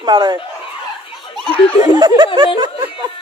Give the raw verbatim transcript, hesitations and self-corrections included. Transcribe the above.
মারে।